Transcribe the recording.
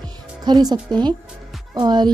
खरीद सकते हैं। और।